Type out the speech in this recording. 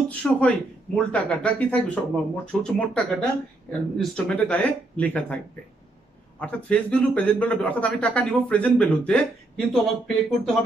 সহই মূল টাকাটা কি থাকবে, মোট টাকাটা ইনস্ট্রুমেন্টের গায়ে লেখা থাকবে। অর্থাৎ face value, present value, অর্থাৎ আমি টাকা নিব প্রেজেন্ট ভ্যালুতে, কিন্তু আমাকে পে করতে হবে।